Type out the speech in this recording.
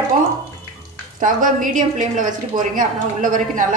அப்போ ஸ்டவ்வை மீடியம் ஃப்ளேமில் வச்சுட்டு போகிறீங்க அப்படின்னா உள்ள வரைக்கும் நல்லா.